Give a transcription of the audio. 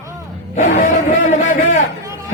Honnur ಗ್ರಾಮದಾಗ.